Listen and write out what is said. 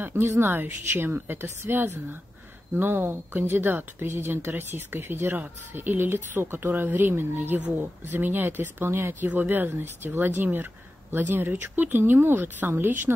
Не знаю, с чем это связано, но кандидат в президенты Российской Федерации или лицо, которое временно его заменяет и исполняет его обязанности, Владимир Владимирович Путин, не может сам лично.